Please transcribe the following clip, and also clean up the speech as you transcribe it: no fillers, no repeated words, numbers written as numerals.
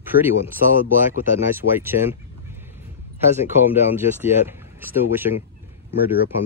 Pretty one, solid black with that nice white chin. Hasn't calmed down just yet. Still wishing murder upon